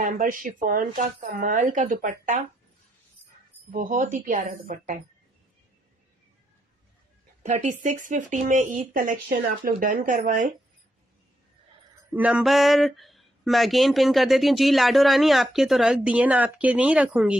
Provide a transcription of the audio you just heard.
Amber chiffon का कमाल का दुपट्टा, बहुत ही प्यारा दुपट्टा है। 3650 में ईद कलेक्शन आप लोग डन करवाएं। नंबर मैं अगेन पिन कर देती हूँ जी। लाडो रानी आपके तो रख दिए ना, आपके नहीं रखूंगी।